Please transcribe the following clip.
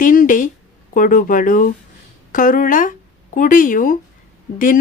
ತಿಂಡಿ ಕೊಡುವಳು. ಕರುಳ ಕುಡಿಯು. ದಿನ.